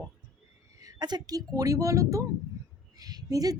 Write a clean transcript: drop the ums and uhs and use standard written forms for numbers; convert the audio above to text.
আচ্ছা কি করি বলো তো, নিজের।